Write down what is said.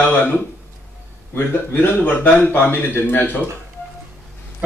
ગાવાનું વિરલ વરદાન પામીને જન્મ્યા છો.